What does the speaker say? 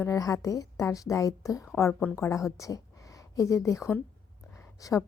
হাতে তার দায়িত্ব অর্পণ করা হচ্ছে। এই যে দেখুন সব।